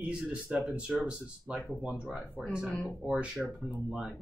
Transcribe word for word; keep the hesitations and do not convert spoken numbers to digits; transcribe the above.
Easy to step in services like a OneDrive, for example, or a SharePoint Online.